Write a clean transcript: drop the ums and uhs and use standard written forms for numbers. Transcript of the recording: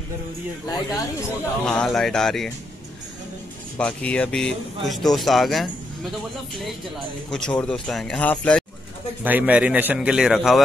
हाँ लाइट आ रही है। बाकी अभी कुछ दोस्त आ गए, मैं तो बोल रहा फ्लैश जला ले, कुछ और दोस्त आएंगे। हाँ फ्लैश भाई मैरिनेशन के लिए रखा हुआ है।